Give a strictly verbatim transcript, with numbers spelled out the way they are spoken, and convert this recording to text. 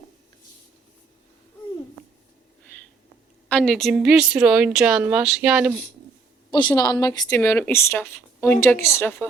Anneciğim, bir sürü oyuncağın var. Yani boşuna almak istemiyorum. İsraf. Oyuncak israfı.